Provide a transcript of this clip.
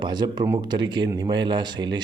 ભાજપ પ્રમુખ તરીકે નિમાયેલા શૈલેષ.